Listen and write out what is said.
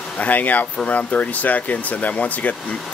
I hang out for around 30 seconds, and then once you get